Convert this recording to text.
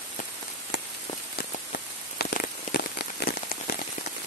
(no speech)